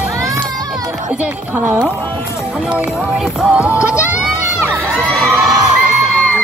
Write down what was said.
이제 가나요? 가자!